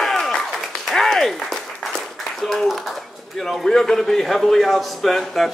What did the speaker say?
Hey! So, you know, we are going to be heavily outspent.